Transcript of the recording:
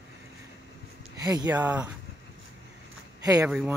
Hey y'all. Hey everyone.